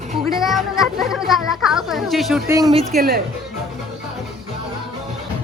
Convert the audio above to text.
उघडे नाही म्हणून घातलं तर घाला खाव. तुमची शूटिंग मीच केलंय.